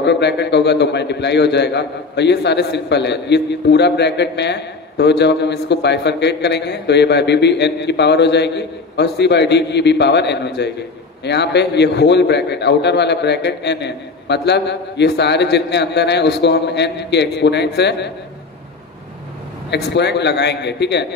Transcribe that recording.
Outer bracket का होगा तो मल्टीप्लाई हो जाएगा। और ये सारे सिंपल है, ये पूरा ब्रैकेट में है तो जब हम इसको बाइफरकेट करेंगे तो ए बाय बी भी एन की पावर हो जाएगी और सी बाय डी की भी पावर एन हो जाएगी। यहाँ पे ये whole bracket, outer वाला ब्रैकेट एन है, मतलब ये सारे जितने अंदर हैं उसको हम एन के एक्सपोनेंट से एक्सपोनेंट लगाएंगे, ठीक है।